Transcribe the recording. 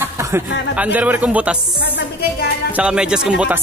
Underwear kong butas. Magbigay galang. Tsaka medyas kong butas.